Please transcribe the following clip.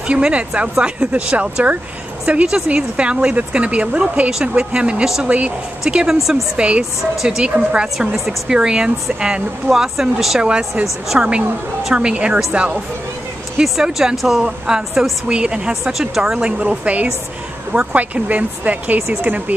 Few minutes outside of the shelter. So he just needs a family that's going to be a little patient with him initially to give him some space to decompress from this experience and blossom to show us his charming, charming inner self. He's so gentle, so sweet, and has such a darling little face. We're quite convinced that Casey's going to be